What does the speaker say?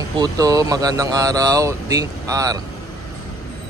Puto, magandang araw, Dink R.